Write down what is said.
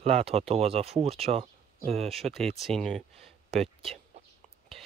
Látható az a furcsa, sötét színű pötty.